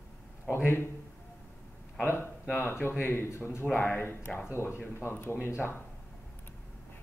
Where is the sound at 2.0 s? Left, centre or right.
Left.